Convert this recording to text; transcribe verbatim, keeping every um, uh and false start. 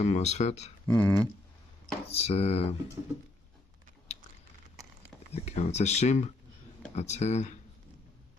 MOSFET, Угу. це. Яке? Це шим, а це.